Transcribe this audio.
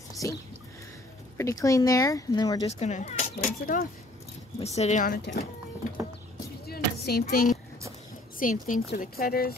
See? Pretty clean there. And then we're just gonna rinse it off. We set it on a towel. Same thing for the cutters.